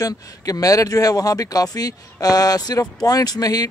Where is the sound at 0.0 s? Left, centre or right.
Left.